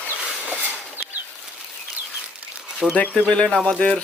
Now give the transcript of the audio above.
তো দেখতে পেলেন আমাদের।